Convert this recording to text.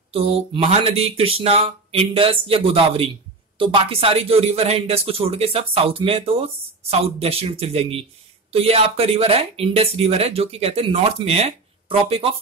तो महानदी, कृष्णा, इंडस या गोदावरी। तो बाकी सारी जो रिवर है इंडस को छोड़ के सब साउथ में है, तो साउथ डायरेक्शन में चली जाएंगी। तो ये आपका रिवर है इंडस रिवर है, जो कि कहते हैं नॉर्थ में है, ट्रॉपिक ऑफ।